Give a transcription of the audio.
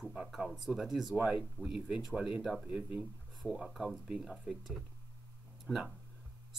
Accounts. So that is why we eventually end up having four accounts being affected. Now,